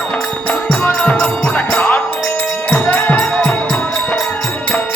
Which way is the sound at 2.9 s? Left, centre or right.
Left.